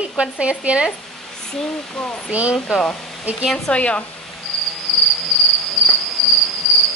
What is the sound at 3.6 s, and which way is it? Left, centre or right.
Speech, left.